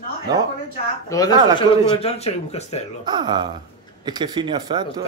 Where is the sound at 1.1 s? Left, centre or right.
Centre.